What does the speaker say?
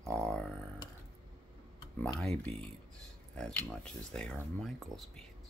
are my beads as much as they are Michael's beads.